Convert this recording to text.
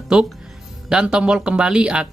Ketuk dan tombol kembali.